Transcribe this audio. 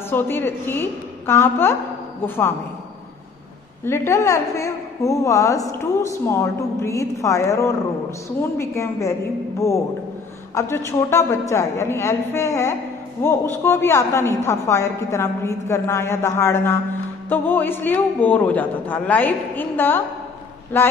सोती थी कहाँ पर? गुफा में। Little Alfie, who was too small to breathe fire or roar, soon became very bored. अब जो छोटा बच्चा है यानी एल्फे है, वो उसको भी आता नहीं था फायर की तरह ब्रीथ करना या दहाड़ना, तो वो इसलिए वो बोर हो जाता था। Life in the